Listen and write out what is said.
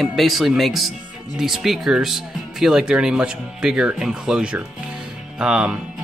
It basically makes the speakers feel like they're in a much bigger enclosure.